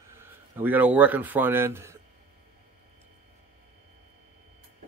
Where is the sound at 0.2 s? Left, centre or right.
Centre.